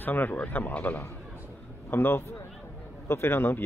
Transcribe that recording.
上厕所太麻烦了，他们都非常能憋。